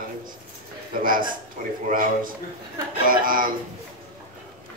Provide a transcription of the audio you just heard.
Times the last 24 hours. But.